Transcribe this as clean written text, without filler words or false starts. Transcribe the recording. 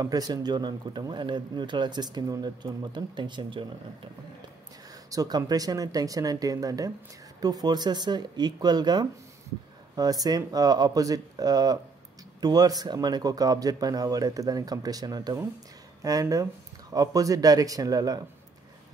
Compression zone అనుకుంటాము. And neutral axis కింద ఉన్న జోన్ మొత్తం టెన్షన్ జోన్ అని అంటాము అన్నట్టు. So compression and tension అంటే ఏంటంటే టూ ఫోర్సెస్ ఈక్వల్గా same opposite towards మనకు ఒక ఆబ్జెక్ట్ పైన అవార్డ్ అయితే దాన్ని కంప్రెషన్ అంటాము. And opposite డైరెక్షన్లలో.